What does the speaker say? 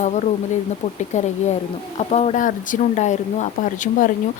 അവർ റൂമിലിരുന്ന് പൊട്ടിക്കരയുകയായിരുന്നു. അപ്പോൾ അവിടെ അർജുൻ ഉണ്ടായിരുന്നു. അപ്പോൾ അർജുൻ പറഞ്ഞു,